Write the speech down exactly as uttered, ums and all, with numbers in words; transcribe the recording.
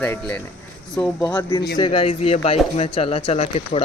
Ride लेने। सो, बहुत दिन से गाइज ये बाइक मैं चला चला के थोड़ा।